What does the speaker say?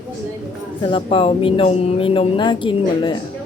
ซาลาเปามีนม มีนมน่ากินหมดเลยอะ